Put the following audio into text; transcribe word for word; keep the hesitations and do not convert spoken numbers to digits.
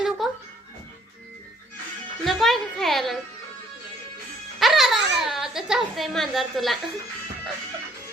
नको नको आहे का खायला? अरे अरे अरे, आता चालतंय मांजर तुला.